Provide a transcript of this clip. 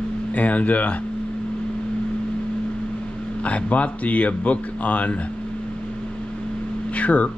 And I bought the book on Chirp.